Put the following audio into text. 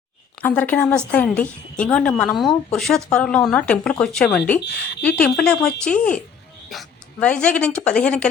అందరికీ నమస్తే అండి. ఇగోండి, మనము పురుషోత్తపురంలో ఉన్న టెంపుల్కి వచ్చామండి. ఈ టెంపుల్ ఏమొచ్చి వైజాగ్ నుంచి 15.